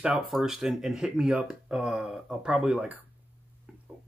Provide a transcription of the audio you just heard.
Out first and hit me up. I'll probably like